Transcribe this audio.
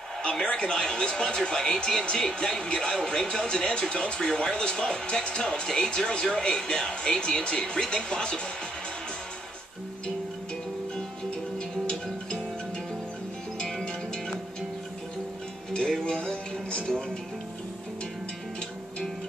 American Idol is sponsored by AT&T. Now you can get Idol ringtones and answer tones for your wireless phone. Text tones to 8008 now. AT&T. Rethink possible. Day one storm.